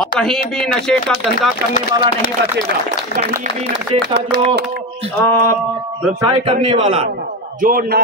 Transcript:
कहीं भी नशे का धंधा करने वाला नहीं बचेगा, कहीं भी नशे का जो व्यवसाय करने वाला, जो।